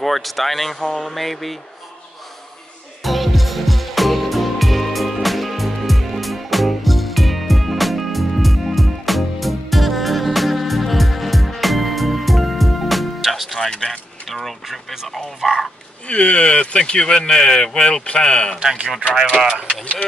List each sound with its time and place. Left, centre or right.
0.0 s speech: centre
3.0 s music: centre
13.7 s a sound: centre
15.0 s speech: centre
16.1 s speech: left